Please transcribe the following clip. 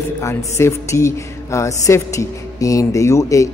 And safety in the UAE.